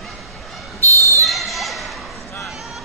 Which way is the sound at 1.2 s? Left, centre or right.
Centre.